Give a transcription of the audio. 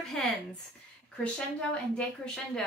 Pins, crescendo and decrescendo.